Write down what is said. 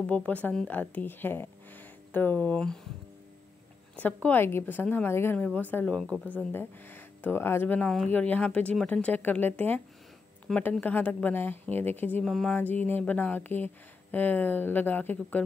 वो पसंद आती है, तो सबको आएगी पसंद, हमारे घर में बहुत सारे लोगों को पसंद है, तो आज बनाऊंगी। और यहाँ पे जी मटन चेक कर लेते हैं, मटन कहाँ तक बना है। ये देखिए जी मम्मा जी ने बना के लगा के कुकर।